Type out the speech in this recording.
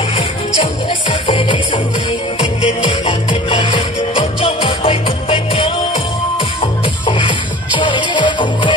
Trong bữa xa về đây sum vầy. Tết Tết là Tết là Tết, cho hòa quây quần bên nhau. Cho.